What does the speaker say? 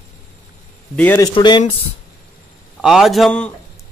dear students, आज हम